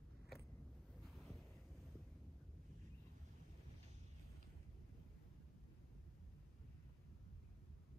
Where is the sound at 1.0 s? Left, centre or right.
Centre.